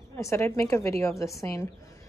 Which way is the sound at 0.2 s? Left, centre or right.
Centre.